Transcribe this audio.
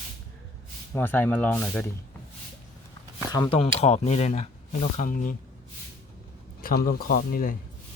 มอไซค์มาลองหน่อยก็ดี ค้ำตรงขอบนี่เลยนะ ไม่ต้องค้ำงี้ ค้ำตรงขอบนี่เลย